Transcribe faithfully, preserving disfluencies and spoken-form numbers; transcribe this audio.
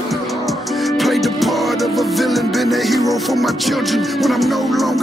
Played the part of a villain, been a hero for my children. When I'm no longer.